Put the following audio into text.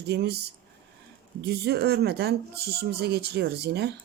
Düzü örmeden şişimize geçiriyoruz yine.